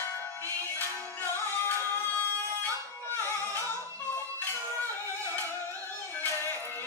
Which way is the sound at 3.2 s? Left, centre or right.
Left.